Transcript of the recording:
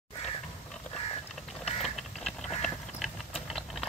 (no speech)